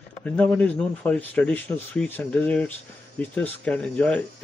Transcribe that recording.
Vrindavan is known for its traditional sweets and desserts. Visitors can enjoy